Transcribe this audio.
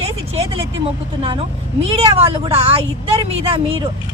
చేసి చేతులెత్తి మొక్కుతున్నాను. మీడియా వాళ్ళు కూడా ఆ ఇద్దరి మీద మీరు